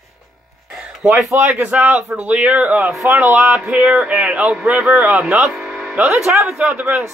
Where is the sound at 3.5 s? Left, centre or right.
Centre.